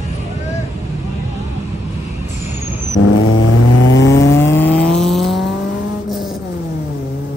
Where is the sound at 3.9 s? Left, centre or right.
Left.